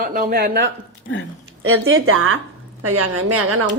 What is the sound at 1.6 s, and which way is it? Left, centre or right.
A woman's voice, right.